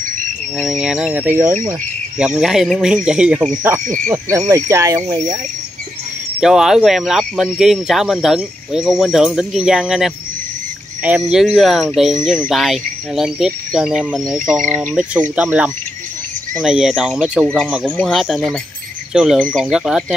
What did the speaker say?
Nghe nó nghe thấy gớm quá, gặp gái nước miếng chạy dùng không nó mê trai không mê gái. Chỗ ở của em là ấp Minh Kiên, xã Minh Thuận, huyện U Minh Thượng, tỉnh Kiên Giang anh em. Em với Tiền với Tài lên tiếp cho anh em mình cái con Mitsu 85. Cái này về toàn Mitsu không mà cũng muốn hết anh em ơi. Số lượng còn rất là ít nha.